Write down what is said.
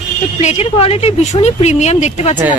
তো প্লেটের কোয়ালিটি ভীষণই প্রিমিয়াম দেখতে পাচ্ছেন।